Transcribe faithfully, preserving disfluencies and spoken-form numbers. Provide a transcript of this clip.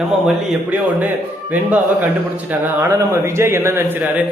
நம்ம மல்லி எப்படியோ ஒண்ணு வெண்பாவை கண்டுபிடிச்சிட்டாங்க. ஆனா நம்ம விஜய் என்ன நினைச்சாரு?